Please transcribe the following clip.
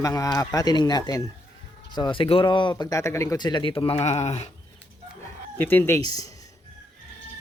Mga patining natin. So siguro pagtatagalin ko sila dito mga 15 days.